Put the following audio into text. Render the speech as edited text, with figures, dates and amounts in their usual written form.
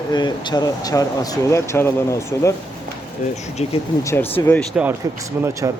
Çar asıyorlar, çar alanı asıyorlar. Şu ceketin içerisi ve işte arka kısmına çar.